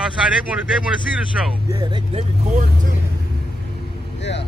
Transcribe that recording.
Outside, they want to see the show. Yeah, they record too. Yeah.